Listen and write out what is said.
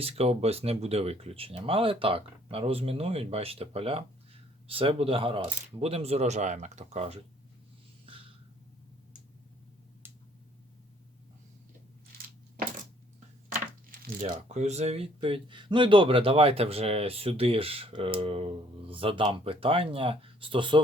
Область не буде виключенням. Але так, розмінують, бачите, поля. Все буде гаразд. Будемо з урожаєм, як то кажуть. Дякую за відповідь. Ну і добре, давайте вже сюди ж задам питання стосовно.